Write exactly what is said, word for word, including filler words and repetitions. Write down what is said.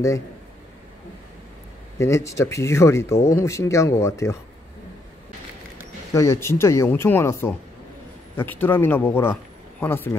근데 얘네 진짜 비주얼이 너무 신기한 것 같아요. 야, 얘 진짜 얘 엄청 화났어. 야, 귀뚜라미나 먹어라. 화났으면.